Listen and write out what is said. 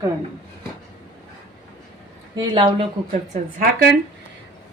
हे लावलं कुकरचं झाकण.